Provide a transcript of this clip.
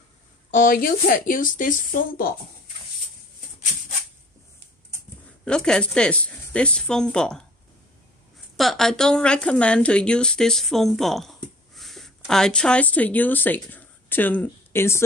Or you can use this foam ball. Look at this foam ball. But I don't recommend to use this foam ball. I try to use it to insert.